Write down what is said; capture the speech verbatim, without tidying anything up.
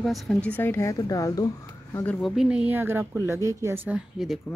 पास fungicide है तो डाल दो, अगर वो भी नहीं है, अगर आपको लगे कि ऐसा, ये देखो।